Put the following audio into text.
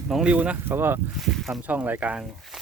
น้องริวนะเขาก็ทำช่องรายการ